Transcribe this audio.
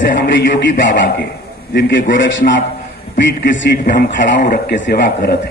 हमरे योगी बाबा के, जिनके गोरक्षनाथ पीठ के सीट पे हम खड़ा हूं रख के सेवा करत।